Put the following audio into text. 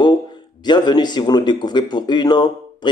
Bienvenue si vous nous découvrez pour une